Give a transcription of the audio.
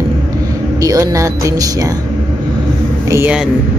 I-on natin siya. Ayan.